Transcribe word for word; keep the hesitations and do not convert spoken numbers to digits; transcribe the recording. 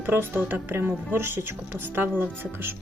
Просто отак прямо в горщичку поставила в це кашпо.